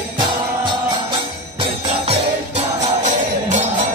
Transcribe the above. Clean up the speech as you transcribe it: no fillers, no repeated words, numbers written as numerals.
(no speech)